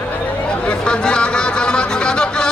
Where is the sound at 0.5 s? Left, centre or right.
Centre.